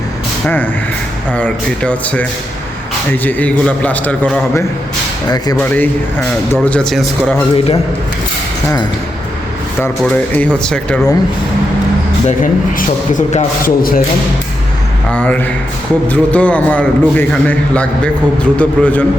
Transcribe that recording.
হ্যাঁ, আর এটা হচ্ছে এই যে এইগুলা প্লাস্টার করা হবে, একেবারেই দরজা চেঞ্জ করা হবে এটা। হ্যাঁ, তারপরে এই হচ্ছে একটা রুম, দেখেন সব কিছুর কাজ চলছে এখন। আর খুব দ্রুত আমার লোক এখানে লাগবে, খুব দ্রুত প্রয়োজন।